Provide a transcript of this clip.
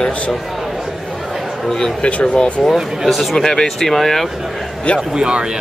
So we get a picture of all four. Does this one have HDMI out? Yep. We are, yeah.